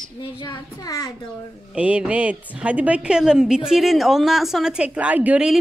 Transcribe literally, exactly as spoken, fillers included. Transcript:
Necati ha, doğru. Evet. Hadi bakalım bitirin. Ondan sonra tekrar görelim.